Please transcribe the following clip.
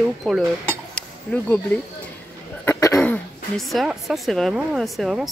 Pour le gobelet. Mais ça c'est vraiment